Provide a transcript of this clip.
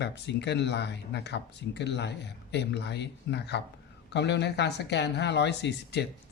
แบบ Single Line นะครับ Single Line Aim Light นะครับ ความเร็วในการสแกน 547